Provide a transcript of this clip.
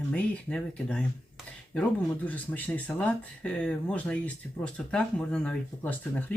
Ми їх не викидаємо. І робимо дуже смачний салат. Можна їсти просто так, можна навіть покласти на хліб.